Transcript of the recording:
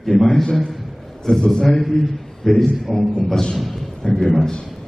Gemeinschaft, the society based on compassion. Thank you very much.